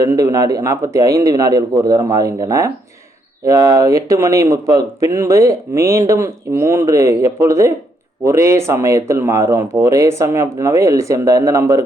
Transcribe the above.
2 வினாடி 45 வினாடிகளுக்கு ஒரு தரம் மாறுகின்றன. 8 மணி 30 பின்பு மீண்டும் 3 எப்பொழுது ஒரே சமயத்தில் மாறும். இப்போ ஒரே சமயம் அப்படின்னாவே எல்சிஎம் தான். எந்த நம்பருக்கு?